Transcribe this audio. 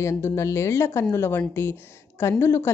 యందున్న లేళ్ల కన్నుల వంటి కన్నులు.